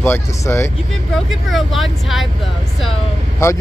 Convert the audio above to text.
Like to say. You've been broken for a long time though, so. How'd